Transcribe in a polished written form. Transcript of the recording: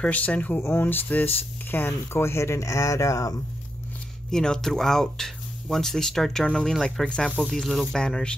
Person who owns this can go ahead and add, you know, throughout once they start journaling, like for example, these little banners.